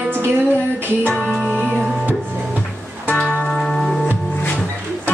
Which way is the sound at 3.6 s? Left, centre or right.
Centre.